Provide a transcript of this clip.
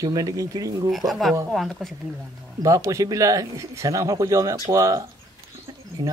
ᱪᱚᱢᱮᱱ ᱜᱤᱧ ᱠᱤᱨᱤᱧ ᱟᱹᱜᱩ ᱟᱠᱟᱫ ᱠᱚᱣᱟ᱾ ᱵᱟᱠᱚ ᱥᱤᱵᱤᱞ ᱵᱟᱝ ᱫᱚ᱾ ᱵᱟᱠᱚ ᱥᱤᱵᱤᱞᱟ, ᱥᱟᱱᱟᱢ ᱦᱚᱲ ᱠᱚ ᱡᱚᱢᱮᱫ ᱠᱚᱣᱟ᱾